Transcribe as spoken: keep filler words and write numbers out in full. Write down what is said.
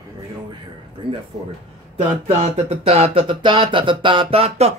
Bring it over here. Bring that forward. Dun, dun, dun, dun, dun, dun, dun, dun, dun, dun, dun, dun.